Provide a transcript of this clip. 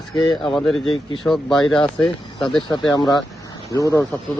আজকে আমাদের যে কৃষক ভাইরা আছে তাদের সাথে আমরা যুবদল ছাত্র।